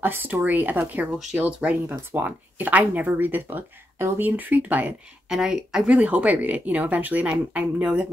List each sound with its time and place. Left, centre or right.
0.0 s speech: right
1.9 s speech: right
5.3 s speech: centre
5.9 s speech: right